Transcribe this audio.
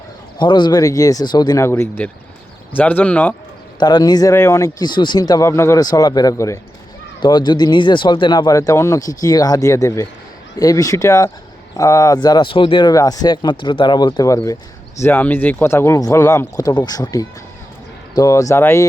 খরচ বেড়ে গিয়েছে সৌদি নাগরিকদের, যার জন্য তারা নিজেরাই অনেক কিছু চিন্তা ভাবনা করে চলাফেরা করে। তো যদি নিজে চলতে না পারে তো অন্য কী কী হাদিয়া দেবে? এই বিষয়টা যারা সৌদি আরবে আছে একমাত্র তারা বলতে পারবে যে আমি যে কথাগুলো বললাম কতটুকু সঠিক। তো যারাই।